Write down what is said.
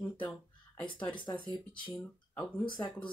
Então, a história está se repetindo alguns séculos.